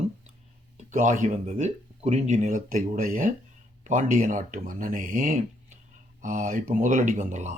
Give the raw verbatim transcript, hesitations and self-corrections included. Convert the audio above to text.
ஆகி வந்தது குறிஞ்சி நிலத்தை உடைய பாண்டிய நாட்டு மன்னனே. இப்போ முதலடிக்கு வந்துடலாம்.